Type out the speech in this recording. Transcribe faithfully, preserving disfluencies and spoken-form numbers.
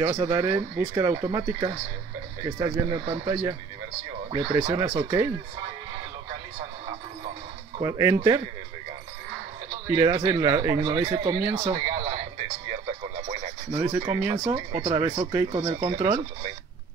Le vas a dar en búsqueda automática que estás viendo en pantalla. Le presionas OK, Enter, y le das en, la, en donde dice comienzo. Donde dice comienzo, otra vez OK con el control.